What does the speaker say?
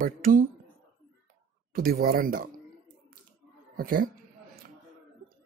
2 to the veranda. Okay.